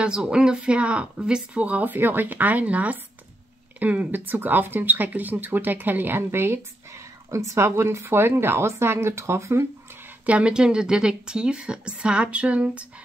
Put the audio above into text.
So ungefähr wisst, worauf ihr euch einlasst in Bezug auf den schrecklichen Tod der Kelly Ann Bates. Und zwar wurden folgende Aussagen getroffen. Der ermittelnde Detektiv Sergeant